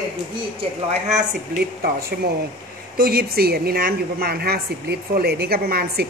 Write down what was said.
อยู่ที่ 750 ลิตรต่อชั่วโมง ตู้ 24 มีน้ำอยู่ประมาณ 50 ลิตร flow rate นี่ก็ประมาณ 10